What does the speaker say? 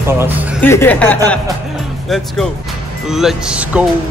For us. Yeah. Let's go. Let's go.